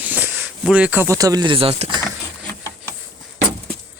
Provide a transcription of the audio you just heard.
Burayı kapatabiliriz artık.